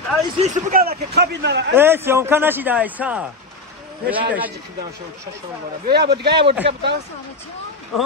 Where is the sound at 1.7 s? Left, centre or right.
Centre.